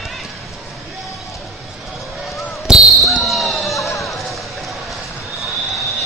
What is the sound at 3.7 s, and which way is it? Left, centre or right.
Run, left.